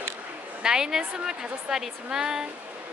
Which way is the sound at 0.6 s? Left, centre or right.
Centre.